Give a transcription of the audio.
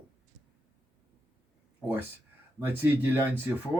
Ось на цій ділянці фронту.